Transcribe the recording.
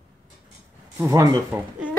Wonderful.